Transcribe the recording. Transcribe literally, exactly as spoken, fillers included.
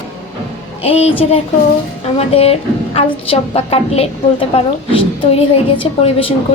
এই যে দেখো, আমাদের আলুর চপ বা কাটলেট বলতে পারো তৈরি হয়ে গেছে, পরিবেশন।